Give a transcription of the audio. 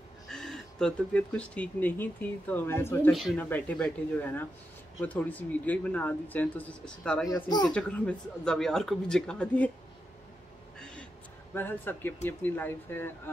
तो तबीयत कुछ ठीक नहीं थी, तो मैंने सोचा क्यों ना बैठे बैठे जो है ना वो थोड़ी सी वीडियो ही बना दी जाए। तो सितारा यासीन के चक्करों में ज़वियार को भी जगा दिए। बहरहाल सबकी अपनी अपनी लाइफ है।